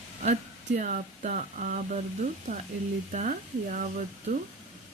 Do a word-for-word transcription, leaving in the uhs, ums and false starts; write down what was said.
ಅತ್ಯಾಪ್ತ, ಆ ಬರ್ದು ತ ಇಲ್ಲಿ ತ, ಯಾವತ್ತು.